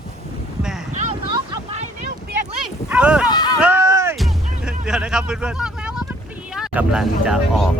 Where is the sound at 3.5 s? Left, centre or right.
Centre.